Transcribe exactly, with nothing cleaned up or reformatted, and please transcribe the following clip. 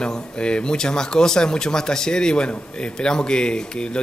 Eh, muchas más cosas, mucho más talleres y bueno, esperamos que, que lo